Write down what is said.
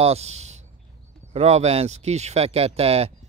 Ravens, Kis Fekete.